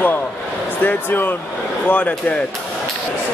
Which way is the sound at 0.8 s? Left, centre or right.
Left.